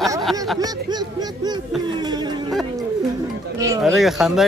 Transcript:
آره، خنده.